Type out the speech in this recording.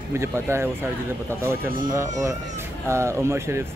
मुझे पता है वो सारी चीज़ें बताता हुआ चलूँगा। और उमर शरीफ।